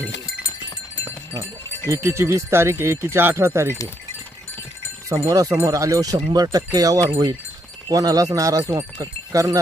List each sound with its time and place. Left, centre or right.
1.9 s speech: right
5.0 s speech: right